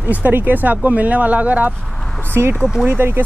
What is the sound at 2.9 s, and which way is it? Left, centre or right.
Speech, right.